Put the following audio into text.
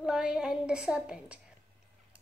Lion and the Serpent.